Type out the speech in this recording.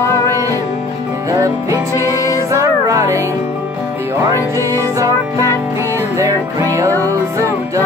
The peaches are rotting, the oranges are packed in their creosote.